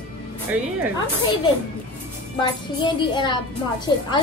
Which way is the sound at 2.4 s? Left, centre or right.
Centre.